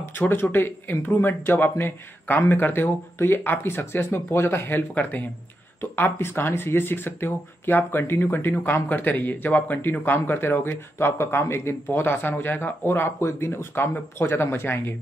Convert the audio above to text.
छोटे छोटे इंप्रूवमेंट जब अपने काम में करते हो तो ये आपकी सक्सेस में बहुत ज़्यादा हेल्प करते हैं। तो आप इस कहानी से ये सीख सकते हो कि आप कंटिन्यू कंटिन्यू काम करते रहिए। जब आप कंटिन्यू काम करते रहोगे तो आपका काम एक दिन बहुत आसान हो जाएगा और आपको एक दिन उस काम में बहुत ज़्यादा मजे आएंगे।